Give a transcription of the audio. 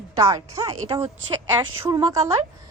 Dark. হ্যাঁ, এটা হচ্ছে অ্যাশ সুরমা কালার।